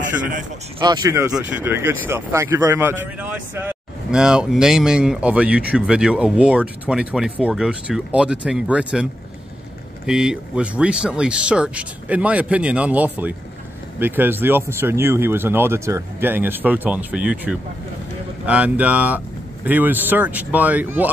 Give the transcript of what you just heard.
She knows what she's doing. Good stuff. Thank you very much. Very nice, sir. Now, naming of a YouTube video award 2024 goes to Auditing Britain. He was recently searched, in my opinion, unlawfully, because the officer knew he was an auditor getting his photons for YouTube. And he was searched by what